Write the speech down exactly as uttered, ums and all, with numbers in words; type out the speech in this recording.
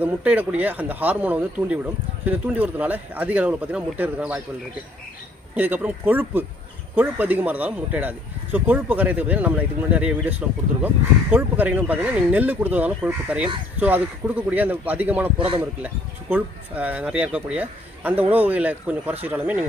முட்டையிடக்கூடிய அந்த ஹார்மோனை வந்து தூண்டிவிடும். ஸோ இதை தூண்டி விடுறதுனால அதிக அளவில் பார்த்தீங்கன்னா முட்டையிடுறதுக்கான வாய்ப்புகள் இருக்குது. இதுக்கப்புறம் கொழுப்பு கொழுப்பு அதிகமாக இருந்தாலும் முட்டையிடாது. ஸோ கொழுப்பு கரையிறதுக்கு பார்த்தீங்கன்னா நம்ம இதுக்கு முன்னாடி நிறைய வீடியோஸ் நம்ம கொடுத்துருக்கோம். கொழுப்பு கரையணும் பார்த்தீங்கன்னா நீங்கள் நெல் கொடுத்ததாலும் கொழுப்பு கரையும். ஸோ அதுக்கு கொடுக்கக்கூடிய அந்த அதிகமான புரதம் இருக்குல்ல, ஸோ கொழுப்பு நிறையா இருக்கக்கூடிய அந்த உணவு வகைகளை கொஞ்சம் குறைச்சிட்டாலுமே நீங்கள்.